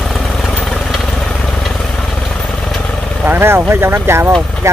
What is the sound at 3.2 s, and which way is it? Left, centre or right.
Vehicle, right.